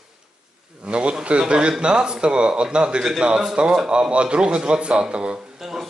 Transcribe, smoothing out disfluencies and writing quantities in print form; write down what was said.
Ну от 19-го, одна 19-го, а друга 20-го. Да.